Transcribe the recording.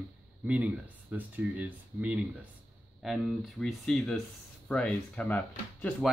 meaningless. This too is meaningless. And we see this phrase come up just